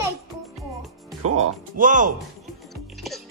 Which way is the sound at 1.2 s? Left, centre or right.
Centre.